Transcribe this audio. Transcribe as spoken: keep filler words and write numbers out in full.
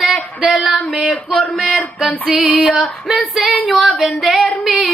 De la mejor mercancía, me enseñó a vender mi.